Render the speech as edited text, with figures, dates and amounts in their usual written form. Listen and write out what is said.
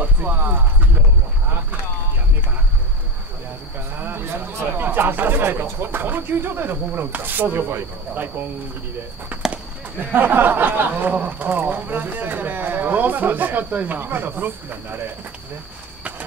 次の方がやんねえかな。やるかな。ピッチャー走らせないと。この球状態でホームラン打った。そうそうそう。大根切りで。ホームラン狙いだね。おー、素晴らしかった今。今のブロックなんだあれ。ね。